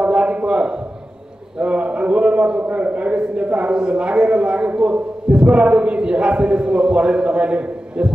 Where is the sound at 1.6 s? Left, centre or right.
Right.